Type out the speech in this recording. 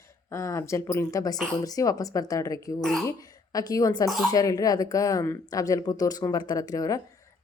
ಅಫ್ಜಲ್ಪುರ್ಲಿಂದ ಬಸ್ಸಿಗೆ ಕುಂದ್ರಿಸಿ ವಾಪಸ್ ಬರ್ತಾಳ್ರಿ ಆಕಿ ಊರಿಗೆ. ಆಕಿಗೆ ಒಂದು ಸ್ವಲ್ಪ ಹುಷಾರಿಲ್ಲ ರೀ, ಅದಕ್ಕೆ ಅಫ್ಜಲ್ಪುರ್ ತೋರ್ಸ್ಕೊಂಡ್ ಬರ್ತಾರತ್ರಿ ಅವ್ರು.